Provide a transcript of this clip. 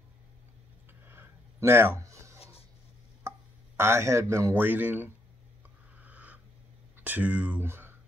Now, I had been waiting to